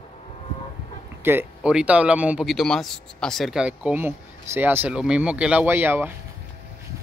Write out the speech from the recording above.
Que ahorita hablamos un poquito más acerca de cómo se hace, lo mismo que la guayaba.